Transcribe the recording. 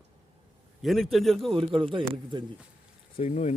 எனக்கு தெரிஞ்சிருக்கும் ஒரு கடவுள் தான் எனக்கு தெரிஞ்சு. ஸோ இன்னும்.